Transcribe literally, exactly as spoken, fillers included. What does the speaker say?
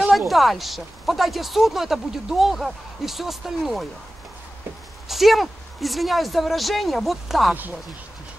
Делать дальше? Подайте в суд, но это будет долго и все остальное. Всем, извиняюсь за выражение, вот так вот.